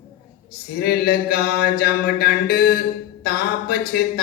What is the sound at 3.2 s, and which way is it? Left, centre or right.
Speech, left.